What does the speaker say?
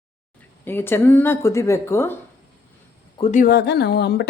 ಈಗ ಚೆನ್ನಾಗಿ ಕುದಿಬೇಕು. ಕುದಿಯುವಾಗ ನಾವು ಅಂಬಟೆ.